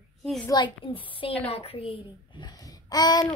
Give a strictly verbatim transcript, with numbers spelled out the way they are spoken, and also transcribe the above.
He's like insane Hello. At creating. And